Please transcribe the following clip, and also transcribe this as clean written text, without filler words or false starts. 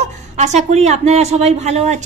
আশা করি আপনারা সবাই ভালো আছেন।